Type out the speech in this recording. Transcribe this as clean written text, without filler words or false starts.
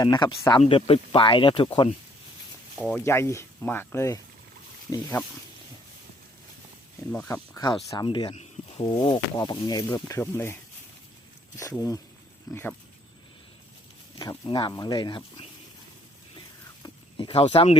นะครับ 3 เดือนไปปลายๆนะครับทุกคน กอใหญ่มากเลย นี่ครับ เห็นไหมครับ ข้าว 3 เดือนโอ้โหกอบักใหญ่เบิ่มเทิมเลย สูงนะครับ ครับงามมากเลยนะครับ นี่ข้าว3 เดือน